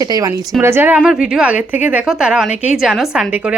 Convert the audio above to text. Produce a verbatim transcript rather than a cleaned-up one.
সেটাই বানিয়েছি। তোমরা যারা আমার ভিডিও আগের থেকে দেখো, তারা অনেকেই জানো সানডে করে।